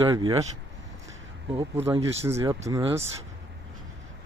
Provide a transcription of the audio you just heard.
Güzel bir yer. Hop, buradan girişinizi yaptınız.